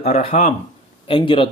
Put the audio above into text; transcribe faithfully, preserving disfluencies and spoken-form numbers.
அர்ஹாம் என்கிற.